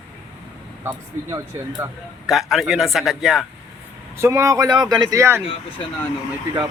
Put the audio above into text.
Top speed niya, 80. Ano, yun ang sagad niya. So mga kulaw, ganito yan. Piga po siya na ano, may piga.